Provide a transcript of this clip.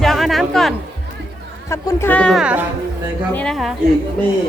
ดี๋ยวเอาน้ำก่อน ขอบคุณค่ะ นะครับ นี่นะคะ อีกไม่